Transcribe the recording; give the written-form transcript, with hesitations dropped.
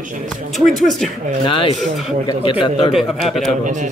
Twin Twister! Nice. Get that third one. I'm happy now.